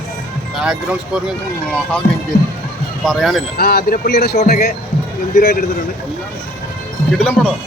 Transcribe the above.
Background scoring മഹാഗംഭീരം, പറയാനില്ല. ആ അതിരപ്പള്ളിയുടെ ഷോട്ടൊക്കെ ഗംഭീരമായിട്ട് എടുത്തിട്ടുണ്ട്. കിടിലം പടം.